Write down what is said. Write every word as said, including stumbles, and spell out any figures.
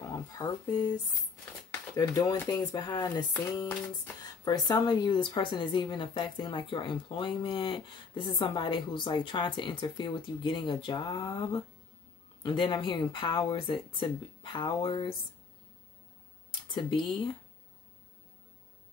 On purpose. They're doing things behind the scenes. For some of you, this person is even affecting like your employment. This is somebody who's like trying to interfere with you getting a job. And then I'm hearing powers to powers to be.